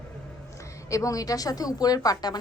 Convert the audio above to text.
এবং এটার সাথে উপরের পাটটা, মানে।